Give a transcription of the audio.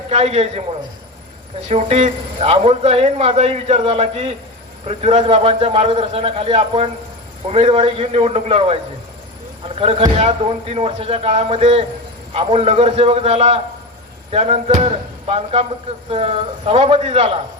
काय घ्यायची म्हणून. तर शेवटी अमोलचाही आणि माझाही विचार झाला की पृथ्वीराज बाबांच्या मार्गदर्शनाखाली आपण उमेदवारी घेऊन निवडणूक लढवायची. आणि खरोखर या 2-3 वर्षाच्या काळामध्ये अमोल नगरसेवक झाला, त्यानंतर बांधकाम सभापती झाला.